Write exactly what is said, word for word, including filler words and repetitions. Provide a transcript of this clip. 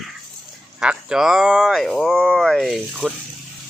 หักจ้อย โอ้ย ขุด